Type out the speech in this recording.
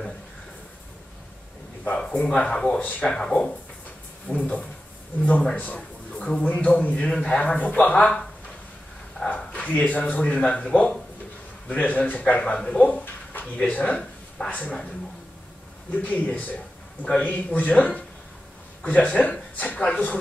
공간하고 시간하고 운동만 있어요. 그 운동이 이루는 다양한 효과가 귀에서는 소리를 만들고 눈에서는 색깔을 만들고 입에서는 맛을 만들고 이렇게 이해했어요. 그러니까 이 우주는 그 자체는 색깔도 소리.